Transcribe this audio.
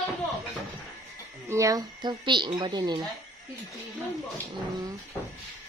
ອີຫຍັງ ເທິງປີ້ງບໍ່ດຽວນີ້ນະ? ປີ້ງ.